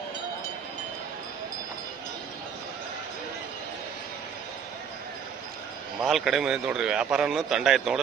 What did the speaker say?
Mall ಕಡಿಮೆ ಐತೆ ನೋಡ್ರಿ, ವ್ಯಾಪಾರನು ತಂಡ ಐತೆ ನೋಡ್ರಿ.